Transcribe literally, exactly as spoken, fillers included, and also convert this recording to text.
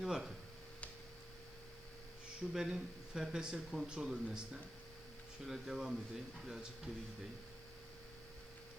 Bakın. Şu benim F P S controller nesne. Şöyle devam edeyim. Birazcık geri gideyim.